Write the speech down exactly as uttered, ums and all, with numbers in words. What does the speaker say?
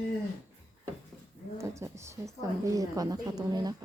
ก็จะเช็ดสำลีก่อนนะคะ ตรงนี้นะคะ